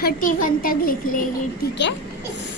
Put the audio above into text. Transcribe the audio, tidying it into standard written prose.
31 तक लिख लेंगे, ठीक है।